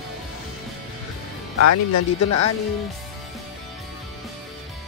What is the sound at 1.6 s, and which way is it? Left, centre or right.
Speech, left.